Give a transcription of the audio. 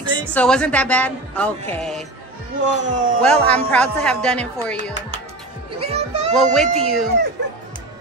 So wasn't that bad? Okay. Whoa. Well, I'm proud to have done it for you. Well, with you.